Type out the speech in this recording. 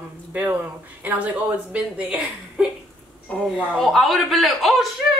bill, and I was like, oh, it's been there. Oh wow. Oh, I would have been like, oh shit.